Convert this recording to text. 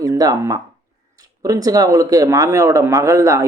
இந்த அம்மா. புரிஞ்சுங்க உங்களுக்கு? மாமியாரோட மகள் தான்.